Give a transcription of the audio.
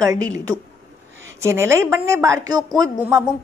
કરડી લીધું, જેને લઈ બંને બાળકીઓ કોઈ બૂમાબૂમ.